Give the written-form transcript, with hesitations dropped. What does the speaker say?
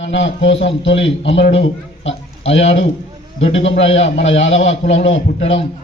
కోసం తొలి అమరుడు అయ్యాడు. దొడ్డి కొమరయ్య మన యాదవ కులంలో పుట్టడం.